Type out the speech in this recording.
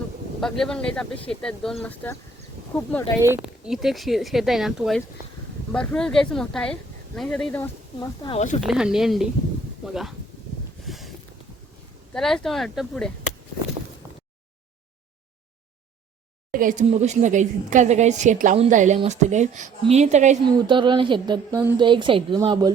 बघले पण गाईज आपल्या शेतात दोन मस्त खूप मोठा आहे. एक इथे एक शेत आहे ना तो गाईज भरपूर गाईज मोठा आहे. नाही तर इथं मस्त मस्त हवा सुटली थंडी थंडी. बघा, चला गाईज, तुम्हाला वाटतं पुढे. गाईज तुम्ही बघू शकता गाईज, इतका तर गाईज शेत लावून झालेलं आहे मस्त गाईज. मी तर गाईज मी उतरलो ना शेतात, पण तो एक साईड तुम्हाला बोल.